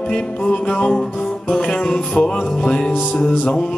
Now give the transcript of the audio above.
People go looking for the places only.